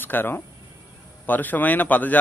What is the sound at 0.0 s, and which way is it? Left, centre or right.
Speech, left.